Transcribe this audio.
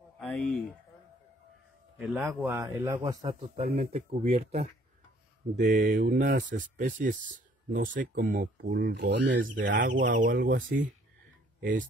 Ahí el agua está totalmente cubierta de unas especies, no sé, como pulgones de agua o algo así.